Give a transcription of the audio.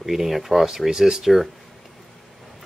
Reading across the resistor.